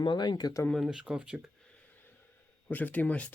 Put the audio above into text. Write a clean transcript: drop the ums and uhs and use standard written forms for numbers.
Маленьке, там в мене шкафчик. Уже в тій майстерні.